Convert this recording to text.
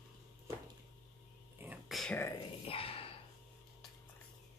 Okay.